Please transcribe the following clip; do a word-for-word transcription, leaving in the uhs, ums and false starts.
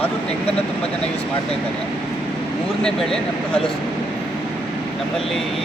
ಅದು ತೆಂಗನ್ನು ತುಂಬ ಜನ ಯೂಸ್ ಮಾಡ್ತಾ ಇದ್ದಾರೆ. ಮೂರನೇ ಬೆಳೆ ನಮ್ಮದು ಹಲಸು. ನಮ್ಮಲ್ಲಿ.